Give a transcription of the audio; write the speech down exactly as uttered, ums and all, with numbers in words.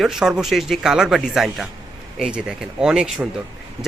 সর্বশেষ যে কালার বা ডিজাইনটা, এই যে দেখেন, অনেক সুন্দর।